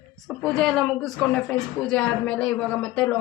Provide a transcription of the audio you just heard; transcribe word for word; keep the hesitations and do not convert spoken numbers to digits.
So ಪೂಜೆ ಎಲ್ಲ ಮುಗಿಸ್ಕೊಂಡೆ friends. ಪೂಜೆ ಆದಮೇಲೆ ಇವಾಗ ಮತ್ತೆ.